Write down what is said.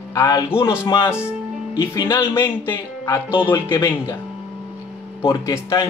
a algunos más y finalmente a todo el que venga, porque está en